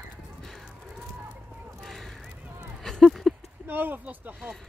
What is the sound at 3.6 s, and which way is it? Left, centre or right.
Speech, right.